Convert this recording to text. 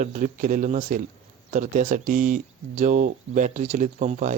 Drip केलेलं नसेल तर त्यासाठी जो बॅटरी चलित पंप आहे.